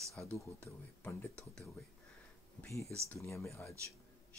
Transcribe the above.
साधु होते हुए, पंडित होते हुए भी इस दुनिया में आज।